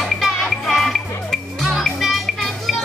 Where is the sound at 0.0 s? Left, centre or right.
Centre.